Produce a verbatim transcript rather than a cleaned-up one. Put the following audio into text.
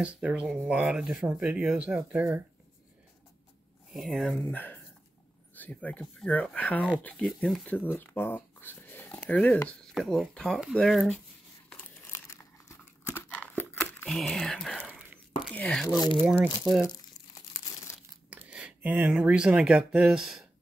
There's a lot of different videos out there. And see if I can figure out how to get into this box. There it is. It's got a little top there. And yeah, a little Wharncliffe. And the reason I got this